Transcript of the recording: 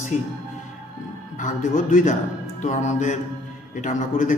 C ভাগ দেব 2 দ্বারা। তো আমাদের এটা আমরা করে।